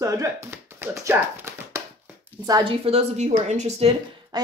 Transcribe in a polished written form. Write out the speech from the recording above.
Saji, let's chat. Saji, for those of you who are interested, I